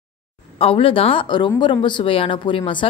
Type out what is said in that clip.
அவ்வளோதான், ரொம்ப ரொம்ப சுவையான பூரி மசால்.